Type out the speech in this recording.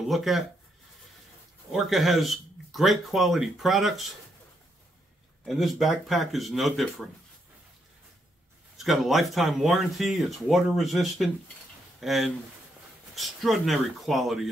Look at. Orqa has great quality products, and this backpack is no different. It's got a lifetime warranty, it's water resistant, and extraordinary quality.